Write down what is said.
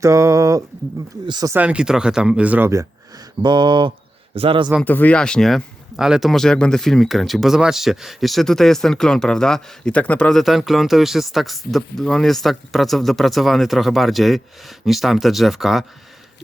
To sosenki trochę tam zrobię, bo zaraz wam to wyjaśnię, ale to może jak będę filmik kręcił, bo zobaczcie, jeszcze tutaj jest ten klon, prawda? I tak naprawdę ten klon to już jest tak, on jest tak dopracowany trochę bardziej niż tamte drzewka.